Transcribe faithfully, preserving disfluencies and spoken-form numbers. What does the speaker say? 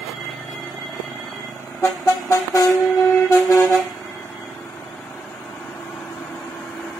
(no speech)